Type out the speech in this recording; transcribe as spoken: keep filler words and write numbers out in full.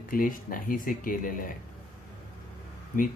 क्लेश नाहीसे केलेले आहेत. मी.